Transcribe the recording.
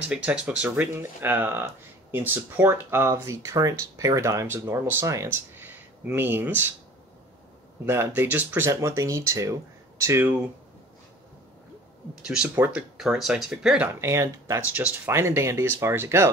Textbooks are written in support of the current paradigms of normal science means that they just present what they need to support the current scientific paradigm, and that's just fine and dandy as far as it goes.